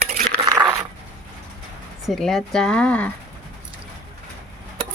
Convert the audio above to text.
เสร็จแล้วจ้า